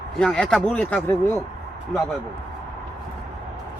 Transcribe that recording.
그냥 애따 모르겠다 그러고요. 일로 와봐요, 뭐.